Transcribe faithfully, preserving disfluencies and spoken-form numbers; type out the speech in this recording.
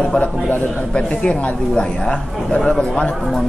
Daripada keberadaan L P T Q yang ada di wilayah itu adalah bagaimana.